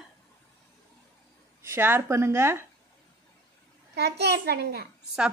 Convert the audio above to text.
Share பண்ணுங்கள், subscribe பண்ணுங்க.